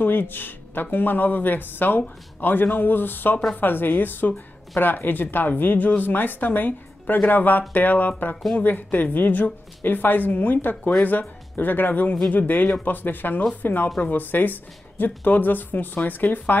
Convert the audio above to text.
Switch, tá com uma nova versão, onde eu não uso só para fazer isso, para editar vídeos, mas também para gravar a tela, para converter vídeo. Ele faz muita coisa. Eu já gravei um vídeo dele, eu posso deixar no final para vocês de todas as funções que ele faz.